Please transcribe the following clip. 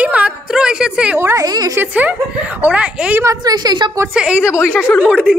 মাত্র এসেছে ওরা, এই এসেছে ওরা, এই মাত্র এসে এইসব করছে। এই যে মহিষাসুর মর্দিনী।